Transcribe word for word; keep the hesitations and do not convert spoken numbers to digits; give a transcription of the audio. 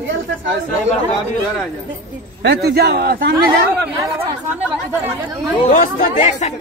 तू जा सामने जा। दोस्तों देख सकते।